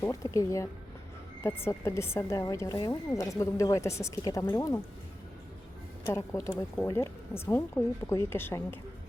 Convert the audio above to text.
Шортиків є 559 гривень. Зараз буду дивитися, скільки там льону. Теракотовий колір з гумкою і бокові кишеньки.